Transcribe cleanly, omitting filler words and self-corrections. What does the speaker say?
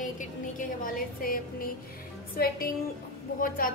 Kidney के हवाले से, अपनी स्वेटिंग बहुत ज़्यादा।